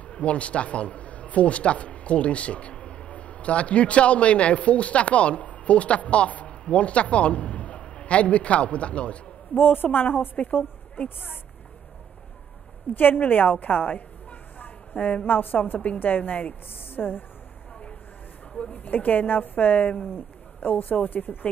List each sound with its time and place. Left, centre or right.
0.1 s a man's voice: left
9.9 s a woman's voice: left
12.9 s a woman's voice: left
14.6 s dog: left
15.2 s a woman's voice: left
17.0 s speech: centre
18.7 s a woman's voice: left